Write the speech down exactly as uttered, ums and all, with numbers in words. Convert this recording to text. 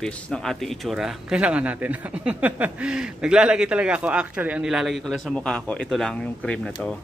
Ng ating itsura, kailangan natin. Naglalagay talaga ako. Actually, ang nilalagay ko lang sa mukha ko, ito lang yung cream na to.